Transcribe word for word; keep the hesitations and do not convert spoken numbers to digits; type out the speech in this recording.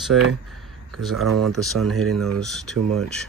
Say, because I don't want the sun hitting those too much.